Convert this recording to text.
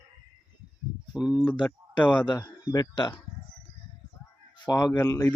Full ದಟ್ಟವಾದ ಬೆಟ್ಟ, fog ಎಲ್ಲ ಇದು.